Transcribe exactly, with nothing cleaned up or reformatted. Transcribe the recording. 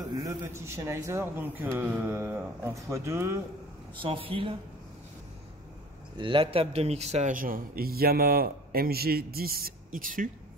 Le petit Sennheiser, donc euh, en fois deux, sans fil. La table de mixage Yamaha M G dix X U.